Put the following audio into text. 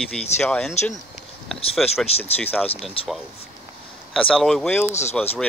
GVTI engine, and it's first registered in 2012. Has alloy wheels as well as rear